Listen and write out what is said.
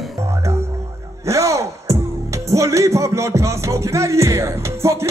Yo, whole heap of blood clot smoking a year. Fucking.